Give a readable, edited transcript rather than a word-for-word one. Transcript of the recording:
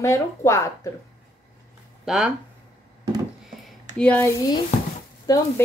Número 4, tá? E aí, também.